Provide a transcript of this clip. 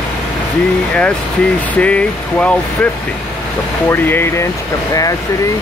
GSTC 1250, the 48-inch capacity.